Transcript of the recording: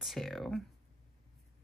2.